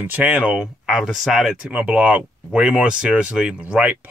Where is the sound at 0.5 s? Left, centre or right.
Centre.